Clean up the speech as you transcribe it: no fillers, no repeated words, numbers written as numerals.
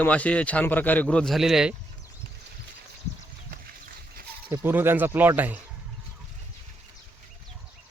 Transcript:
असे छान प्रकारे ग्रोथ झालेले आहे. हे पूर्ण त्यांचा प्लॉट आहे.